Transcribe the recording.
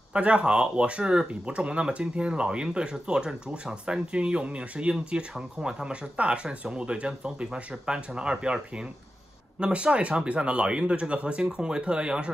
大家好，我是比不中。那么今天老鹰队是坐镇主场，三军用命，是鹰击长空啊，他们是大胜雄鹿队，将总比分是扳成了2比2平。那么上一场比赛呢，老鹰队这个核心控卫特雷杨是。